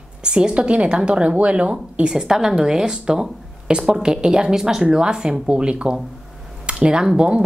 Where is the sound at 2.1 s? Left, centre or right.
Centre.